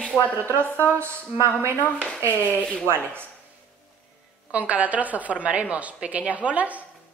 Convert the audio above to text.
Cuatro trozos más o menos iguales. Con cada trozo formaremos pequeñas bolas.